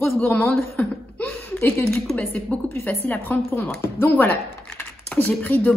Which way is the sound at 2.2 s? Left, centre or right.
Left.